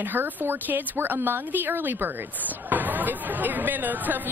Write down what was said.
And her four kids were among the early birds. It's been a tough